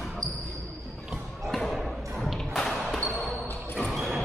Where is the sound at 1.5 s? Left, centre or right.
Centre.